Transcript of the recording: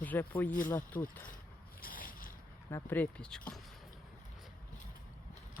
Вже поїла тут, на припічку.